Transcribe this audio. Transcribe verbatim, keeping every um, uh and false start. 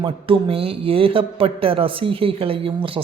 மட்டுமே ஏகப்பட்ட ரசிகைகளையும்.